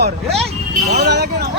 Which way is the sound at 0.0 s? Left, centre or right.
Right.